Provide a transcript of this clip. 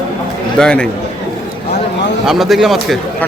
দেয় নেই। আমরা দেখলাম আজকে।